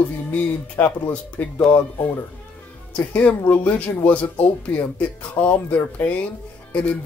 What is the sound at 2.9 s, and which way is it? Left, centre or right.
Speech, centre.